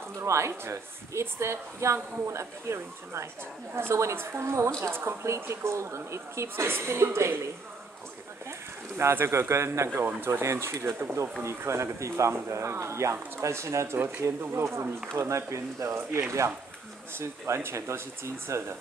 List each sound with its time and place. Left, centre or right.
0.2 s a woman's voice: right
8.5 s a woman's voice: right
13.9 s speech: right
14.2 s a woman's voice: right
16.1 s speech: right
17.6 s a woman's voice: right